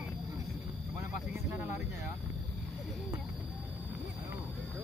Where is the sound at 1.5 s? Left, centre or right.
Right.